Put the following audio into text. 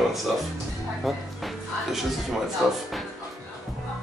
Mein Stuff. Was? Der Schlüssel für mein Stuff.